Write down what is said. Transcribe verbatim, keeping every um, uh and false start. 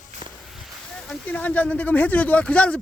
앉기는 앉았는데 그럼 해주려도 그 자리에서.